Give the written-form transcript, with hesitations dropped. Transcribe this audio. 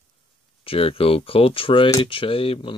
Jerricho Cotchery, Che.